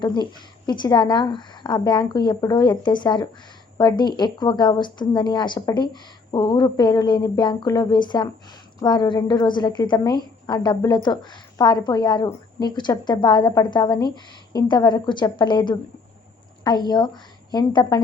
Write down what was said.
అంటుంది. పిచ్చిదానా, ఆ బ్యాంకు ఎప్పుడో ఎత్తేశారు. వడ్డీ ఎక్కువగా వస్తుందని ఆశపడి ఊరు పేరు లేని బ్యాంకులో వేశాం. వారు 2 రోజుల క్రితమే ఆ డబ్బులతో పారిపోయారు. నీకు చెప్తే బాధపడతావని ఇంతవరకు చెప్పలేదు. అయ్యో, ఎంత పని.